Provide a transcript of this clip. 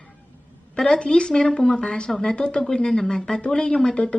Pero at least merong pumapasok, natutugon na naman, patuloy yung matutugon.